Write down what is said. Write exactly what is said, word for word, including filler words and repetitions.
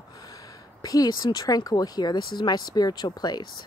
peace and tranquil here. This is my spiritual place.